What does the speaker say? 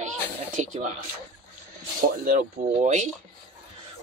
I'll take you off. Poor little boy.